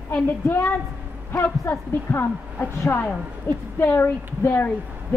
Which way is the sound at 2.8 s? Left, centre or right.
Left.